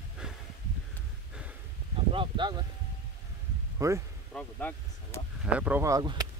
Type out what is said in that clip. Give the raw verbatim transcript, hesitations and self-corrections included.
A prova d'água? Oi? Prova d'água, celular. É, prova água.